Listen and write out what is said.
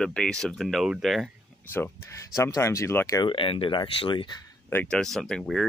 base of the node there. So sometimes you luck out and it actually like does something weird.